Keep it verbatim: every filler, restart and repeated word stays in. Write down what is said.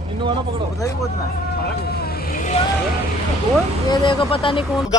ये देखो पता नहीं कौन।